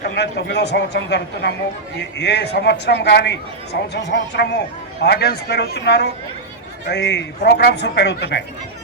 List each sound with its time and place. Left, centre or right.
0.0 s speech: left